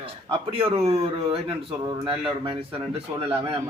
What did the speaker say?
அப்படி ஒரு ஒரு என்னன்னு சொல்ற ஒரு நல்ல ஒரு மனுஷன் என்று சொல்லலாமே நம்ம.